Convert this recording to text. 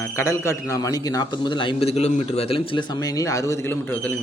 கடல் காற்று மணிக்கு 40 முதல் 50 கிலோமீட்டர் வேகத்திலும் சில சமயங்களில் 60 கிலோமீட்டர் வேகத்திலும்.